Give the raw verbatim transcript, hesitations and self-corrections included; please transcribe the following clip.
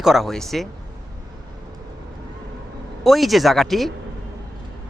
করা হয়েছে। ওই যে জায়গাটি।